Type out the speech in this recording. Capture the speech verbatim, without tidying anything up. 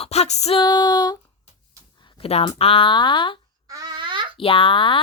박수. 그 다음 아, 아, 야.